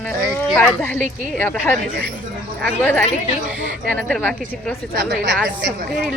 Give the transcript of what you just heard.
हळद झाली की, आपलं हळद आंघोळ झाली की त्यानंतर बाकीची प्रोसेस चालू होईल. आज सगळे.